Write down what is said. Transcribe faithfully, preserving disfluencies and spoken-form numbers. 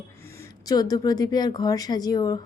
চোদ্দো প্রদীপে আর ঘর সাজিয়ে।